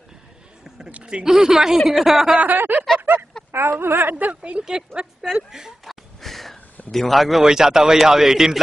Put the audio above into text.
My God. How about the pinky muscle? दिमाग में वही चाहता भाई आप 18।